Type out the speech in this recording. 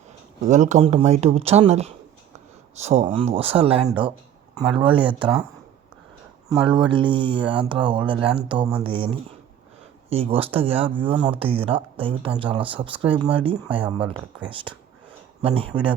Welcome to my YouTube channel. So ಒಂದು ಹೊಸ land Malavalli ಹತ್ರ ಒಳ್ಳೆ ಲ್ಯಾಂಡ್ ತೊಗೊಂಬಂದಿದ್ದೀನಿ. ಈಗ ಹೊಸ್ದಾಗಿ ಯಾರು ವ್ಯೂ ನೋಡ್ತಿದ್ದೀರಾ, ದಯವಿಟ್ಟು ನನ್ನ ಚಾನಲ್ ಸಬ್ಸ್ಕ್ರೈಬ್ ಮಾಡಿ, my humble request. ಬನ್ನಿ, ವಿಡಿಯೋ.